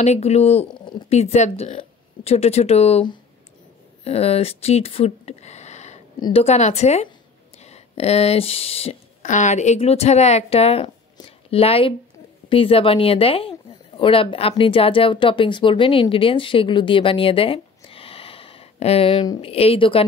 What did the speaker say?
অনেকগুলো পিৎজার ছোট ছোট স্ট্রিট ফুড দোকান আছে। আর এগুলো ছাড়া একটা লাইভ পিৎজা বানিয়ে দেয় ওরা, আপনি যা যা টপিংস বলবেন, ইনগ্রিডিয়েন্টস, সেগুলো দিয়ে বানিয়ে দেয়। এই দোকান।